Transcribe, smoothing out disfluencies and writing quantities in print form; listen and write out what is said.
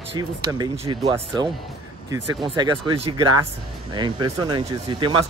Aplicativos também de doação, que você consegue as coisas de graça. É impressionante isso. E tem umas